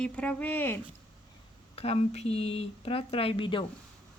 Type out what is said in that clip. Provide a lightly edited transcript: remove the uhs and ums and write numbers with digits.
พระเวท คัมภีร์พระไตรปิฎก